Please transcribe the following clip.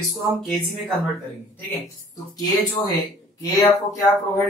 इसको हम केजी में कन्वर्ट करेंगे, ठीक है। तो के जो है, के आपको क्या प्रोवाइड